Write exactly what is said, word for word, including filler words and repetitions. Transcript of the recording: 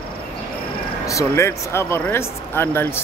So let's have a rest and I'll